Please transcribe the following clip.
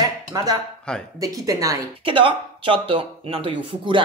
まだできてない。けど、ちょっと、なんという膨ら